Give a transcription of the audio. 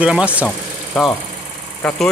Programação, tá, ó.